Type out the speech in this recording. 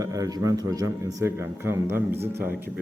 Ercüment Hocam Instagram kanalından bizi takip